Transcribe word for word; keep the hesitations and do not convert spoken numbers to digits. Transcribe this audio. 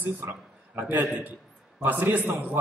цифрам, опять-таки, посредством